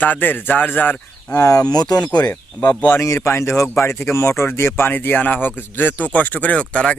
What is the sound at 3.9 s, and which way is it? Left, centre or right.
Speech, left.